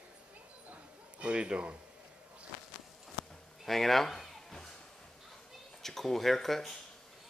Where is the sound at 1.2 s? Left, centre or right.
Right.